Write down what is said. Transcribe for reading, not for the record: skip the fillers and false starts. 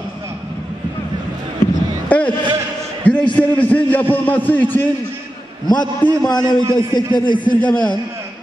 Evet, güreşlerimizin yapılması için maddi manevi desteklerini esirgemeyen,